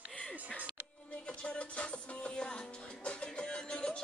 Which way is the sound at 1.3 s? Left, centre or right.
Left.